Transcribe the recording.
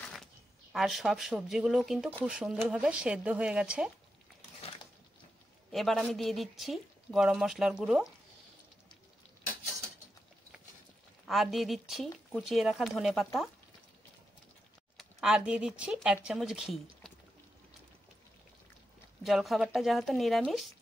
আর সব সবজিগুলো কিন্তু খুব সুন্দরভাবে সেদ্ধ হয়ে গেছে। এবার আমি দিয়ে দিচ্ছি গরম মশলার গুঁড়ো, আর দিয়ে দিচ্ছি কুচিয়ে রাখা ধনে পাতা, আর দিয়ে দিচ্ছি 1 চামচ ঘি। জলখাবারটা যেহেতু নিরামিষ,